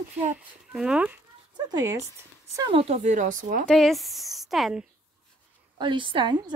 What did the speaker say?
Kwiat. No. Co to jest? Samo to wyrosło. To jest ten. Oli, stań.